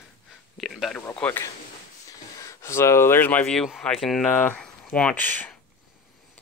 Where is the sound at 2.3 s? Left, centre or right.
Left.